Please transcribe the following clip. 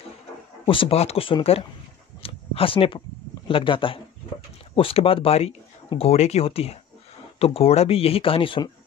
उस बात को सुनकर हंसने लग जाता है। उसके बाद बारी घोड़े की होती है, तो घोड़ा भी यही कहानी सुन।